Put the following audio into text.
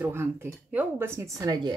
Hanky. Jo, vůbec nic se neděje.